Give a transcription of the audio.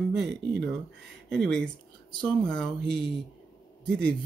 You know. Anyways, somehow he did a